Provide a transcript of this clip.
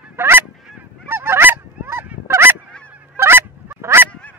(no speech)